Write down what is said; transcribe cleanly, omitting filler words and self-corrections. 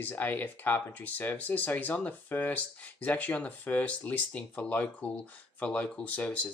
AF Carpentry Services. So he's on the first, he's actually on the first listing for local services.